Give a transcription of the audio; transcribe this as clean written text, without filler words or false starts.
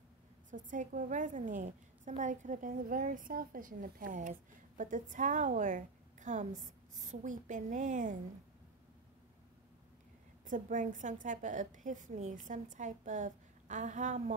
So take what resonates. Somebody could have been very selfish in the past, but the Tower comes sweeping in to bring some type of epiphany, some type of aha moment.